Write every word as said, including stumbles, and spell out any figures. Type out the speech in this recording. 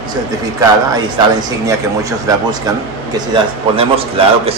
Certificada, ahí está la insignia que muchos la buscan, que si las ponemos, claro que